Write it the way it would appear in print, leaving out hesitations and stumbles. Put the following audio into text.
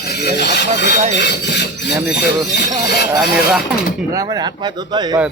ज्ञानेश्वर आणि राम. रामाने हात पाय धुत आहे. पाय.